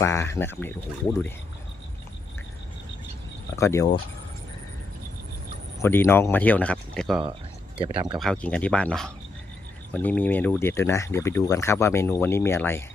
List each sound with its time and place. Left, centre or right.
0.0 s speech: centre
3.5 s speech: centre
5.8 s speech: centre
7.8 s speech: centre
8.2 s speech: centre